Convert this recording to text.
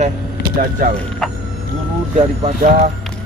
Dajjal, guru daripada.